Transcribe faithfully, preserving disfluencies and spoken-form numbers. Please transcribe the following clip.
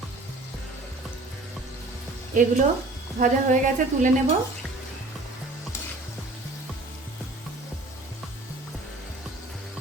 এগুলো ভাজা হয়ে গেছে, তুলে নেব।